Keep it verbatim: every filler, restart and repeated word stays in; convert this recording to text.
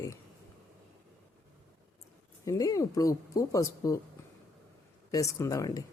అండి. ఇప్పుడు ఉప్పు పసుపు వేసుకుందామండి.